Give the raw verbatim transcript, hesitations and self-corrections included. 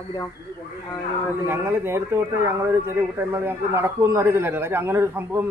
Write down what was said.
ആഗ്രഹം? ഞങ്ങൾ നേരത്തെ തൊട്ട് ഞങ്ങളൊരു ചെറിയ കൂട്ടായ്മ, ഞങ്ങൾക്ക് നടക്കുമെന്ന് അറിയത്തില്ലായിരുന്നു. കാര്യം അങ്ങനെ ഒരു സംഭവം.